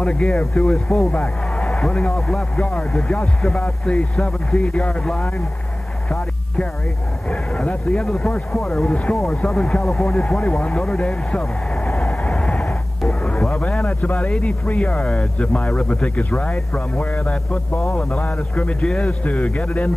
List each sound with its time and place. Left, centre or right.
0.0 s speech: centre
1.1 s speech: centre
7.2 s speech: centre
8.8 s speech: centre
11.9 s vehicle: centre
13.0 s a sound: centre
13.6 s speech: left